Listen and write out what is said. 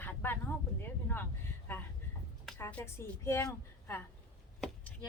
ทบ้านเฮาพุ่นเด้อพี่น้องค่ะ ค่าแท็กซี่แพงค่ะ อย่า